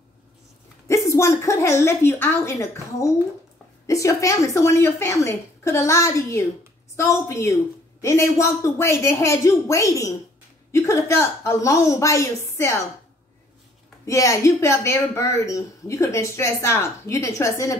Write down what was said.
This is one that could have left you out in the cold. This is your family. Someone in your family could have lied to you, stole from you. Then they walked away. They had you waiting. You could have felt alone by yourself. Yeah, you felt very burdened. You could have been stressed out. You didn't trust anybody.